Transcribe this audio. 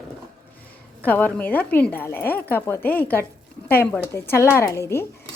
Cover మీద పిండాలి. కాకపోతే ఇక టైం పడుతుంది, చల్లారాలి ఇది.